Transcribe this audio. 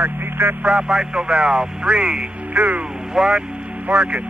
Descent prop isovalve. 3, 2, 1, mark it.